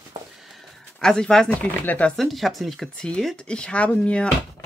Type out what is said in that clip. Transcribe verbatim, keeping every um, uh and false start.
Also ich weiß nicht, wie viele Blätter es sind. Ich habe sie nicht gezählt. Ich habe mir